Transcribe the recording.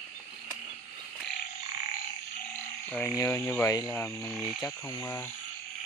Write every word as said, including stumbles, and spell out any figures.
Rồi như như vậy là mình nghĩ chắc không.